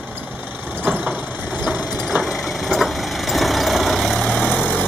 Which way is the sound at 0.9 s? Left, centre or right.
Right.